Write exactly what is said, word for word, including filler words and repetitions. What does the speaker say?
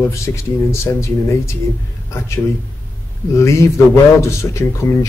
Of sixteen and seventeen and eighteen actually leave the world as such and come and